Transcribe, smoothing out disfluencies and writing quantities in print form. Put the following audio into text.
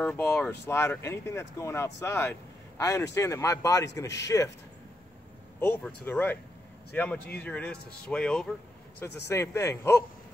Curveball or a slider, anything that's going outside, I understand that my body's going to shift over to the right. See how much easier it is to sway over? So it's the same thing. Oh,